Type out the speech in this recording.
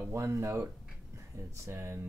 One note, it's in